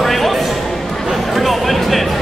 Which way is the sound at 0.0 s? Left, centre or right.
Centre.